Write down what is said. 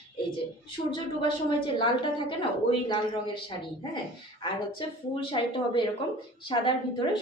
এই যে সূর্য ডুবার সময় যে লালটা থাকে না, ওই লাল রঙের শাড়ি। হ্যাঁ, আর হচ্ছে ফুল শাড়িটা হবে এরকম সাদার ভিতরে।